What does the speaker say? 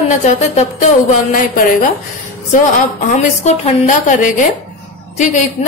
करना चाहते हैं तब तो उबालना ही पड़ेगा। सो अब हम इसको ठंडा करेंगे, ठीक है। इतना।